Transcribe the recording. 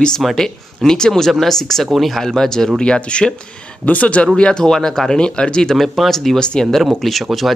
માટે નીચે મુજબના શિક્ષકોની હાલમાં જરૂરિયાત છે. દોસ્તો, જરૂરિયાત હોવાના કારણે અરજી તમે 5 દિવસની અંદર મોકલી શકો છો.